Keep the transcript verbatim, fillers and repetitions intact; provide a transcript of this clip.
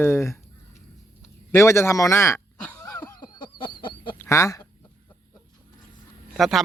อ หรือว่าจะทำเอาหน้า ฮะ ถ้าทำ